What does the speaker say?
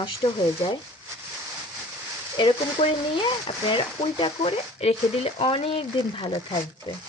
নষ্ট হয়ে যায়। এরকম করে নিয়ে আপনারা উল্টা করে রেখে দিলে অনেক দিন ভালো থাকবে।